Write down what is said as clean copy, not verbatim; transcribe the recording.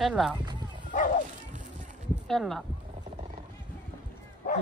Ella. Ella.